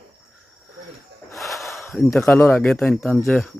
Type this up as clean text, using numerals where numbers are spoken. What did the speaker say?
ইন্তেকালর আগে তাইন তান যে।